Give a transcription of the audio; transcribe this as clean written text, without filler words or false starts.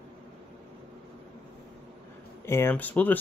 Amps. We'll just